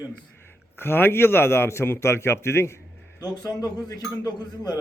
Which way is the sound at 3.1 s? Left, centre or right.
Left.